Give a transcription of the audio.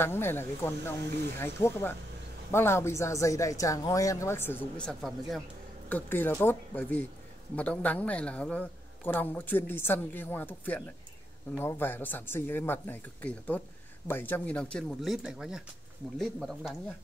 Đắng này là cái con ong đi hái thuốc các bạn. Bác nào bị dạ dày đại tràng ho hen các bác sử dụng cái sản phẩm này cho em cực kỳ là tốt, bởi vì mật ong đắng này là con ong nó chuyên đi săn cái hoa thuốc phiện này, nó về nó sản sinh cái mật này cực kỳ là tốt. 700.000 đồng trên 1 lít này các bác nhá, 1 lít mật ong đắng nhá.